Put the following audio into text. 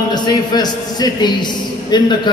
The safest cities in the country.